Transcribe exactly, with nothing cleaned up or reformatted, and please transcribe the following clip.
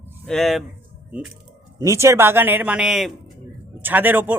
নিচের বাগানের মানে ছাদের ওপর।